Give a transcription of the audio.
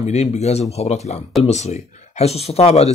العاملين بجهاز المخابرات العامة المصرية، حيث استطاع بعد.